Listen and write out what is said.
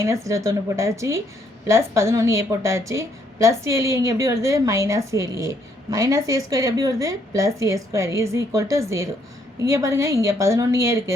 Minus 21 போட்டாச்சு, plus 11 ஏ போட்டாச்சு, plus 7 இங்கே எப்படி வருது? Minus 7 A. Minus A square எப்படி வருது? Plus A square is equal to 0. இங்கே பாருங்கள், இங்கே 11 ஏ இருக்குது.